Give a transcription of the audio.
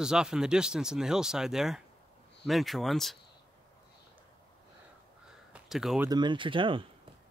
Is off in the distance in the hillside there, miniature ones, to go with the miniature town.